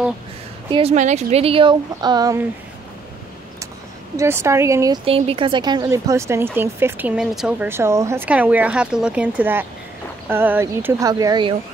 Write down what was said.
Here's my next video. Just starting a new thing because I can't really post anything 15 minutes over, so that's kind of weird. I'll have to look into that. YouTube, how dare you?